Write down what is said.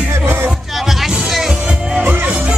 Hey, man, what y'all got? I say.